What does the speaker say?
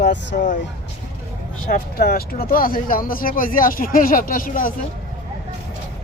5, 6, 7টা 8টা তো আছে, আন্দাজটা কইছি 8টা 7টা 8টা আছে।